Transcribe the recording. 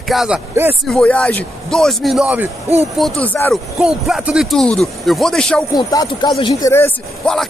Casa, esse Voyage 2009 1.0 completo de tudo. Eu vou deixar o contato caso de interesse. Fala.